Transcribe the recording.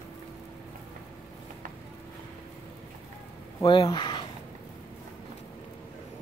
Well,